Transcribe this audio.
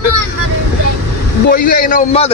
Boy, you ain't no mother.